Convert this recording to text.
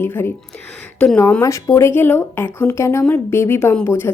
Delivery. তো 9 মাস পড়ে গেলেও এখন কেন আমার বেবি বাম্প বোঝা।